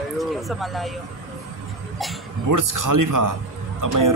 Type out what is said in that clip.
Yung sa malayo. Burj Khalifa. तपाईहरु।